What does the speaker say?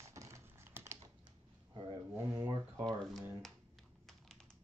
All right, one more card, man.